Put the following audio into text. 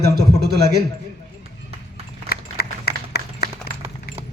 आमचा फोटो तर लागेल.